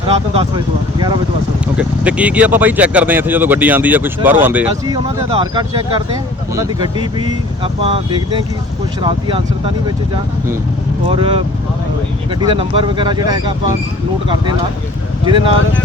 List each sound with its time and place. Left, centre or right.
0.1 s speech: right
1.7 s speech: centre; by 9.7 s right
11.1 s speech: right
15.2 s speech: right